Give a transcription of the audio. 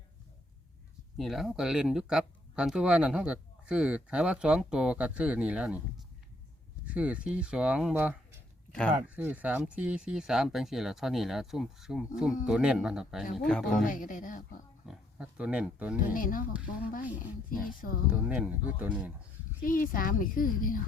นี่แหล้วก็เล่นอยู่กับคันตัวว่านั่นเขาก็ซื้อถามว่าสองตัวก็ซื้อนี่แล้วนี่ ซื้อ42บ่ ครับ ซื้อ34 43เป็นสี่ละเท่านี้แหล้วซุ่มตัวเน้นมันออกไปนี่ วงกลมไว้ก็ได้เด้อพ่อ เนี่ยถ้าตัวเน้นตัวนี้ ตัวเน้นเนาะก็กลมไว้42 ตัวเน้นคือตัวนี้ 43นี่คือเด้เนาะ